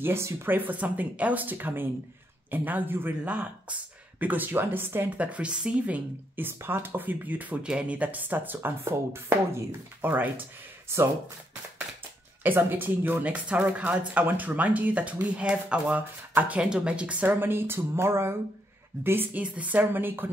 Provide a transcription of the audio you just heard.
Yes, you pray for something else to come in, and now you relax because you understand that receiving is part of your beautiful journey that starts to unfold for you. All right. So as I'm getting your next tarot cards, I want to remind you that we have our Candlemagic ceremony tomorrow. This is the ceremony.